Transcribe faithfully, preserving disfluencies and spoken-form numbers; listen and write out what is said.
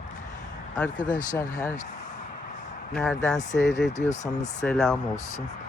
Arkadaşlar, her nereden seyrediyorsanız selam olsun.